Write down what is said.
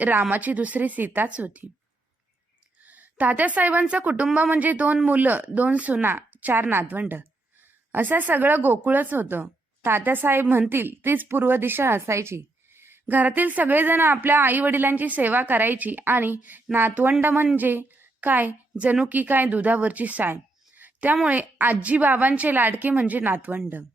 रामाची दुसरी सीताच होती. तात्यासाहेबांचं कुटुंब म्हणजे दोन मुलं, दोन सुना, चार नातवंड असा सगळं गोकुळच होतं. तात्यासाहेब म्हणतील तीच पूर्व दिशा असायची. घरातील सगळेजण आपल्या आई वडिलांची सेवा करायची आणि नातवंड म्हणजे काय, जणू की काय दुधावरची साय. त्यामुळे आजी बाबांचे लाडके म्हणजे नातवंड.